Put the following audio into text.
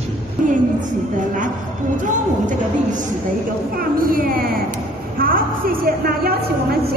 面一起的来捕捉我们这个历史的一个画面。好，谢谢。那邀请我们。